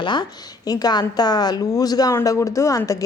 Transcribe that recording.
ఇంకా అంత లూజ్గా ఉండకూడదు, అంత.